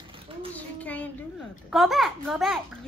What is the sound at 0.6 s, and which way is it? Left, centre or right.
Child singing, centre.